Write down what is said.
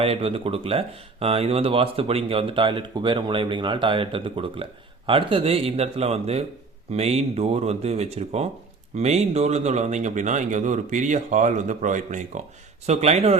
Toilet வந்து கொடுக்கல. இது வந்து வாஸ்துப்படி இங்கே வந்து டாய்லெட் குபேரமுலை அப்படிங்கிறனால டாய்லெட் வந்து கொடுக்கல. அடுத்தது இந்த இடத்துல வந்து மெயின் டோர் வந்து வச்சுருக்கோம். மெயின் டோர்லேருந்து உள்ள வந்தீங்க அப்படின்னா இங்கே வந்து ஒரு பெரிய ஹால் வந்து ப்ரொவைட் பண்ணியிருக்கோம். ஸோ கிளைண்டோட